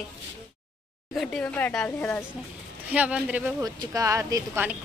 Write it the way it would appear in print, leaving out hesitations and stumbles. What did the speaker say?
गड्ढे में पैर डाल दिया था उसने। तो यहाँ पर अंधेरे में हो चुका, आधी दुकान।